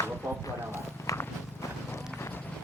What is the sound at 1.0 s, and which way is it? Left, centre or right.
Walk, left.